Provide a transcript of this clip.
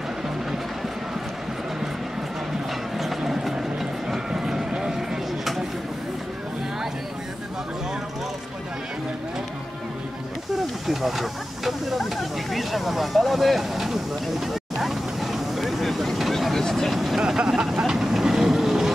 Co ty robisz, ty babie? Co ty robisz, ty babie? Spalony!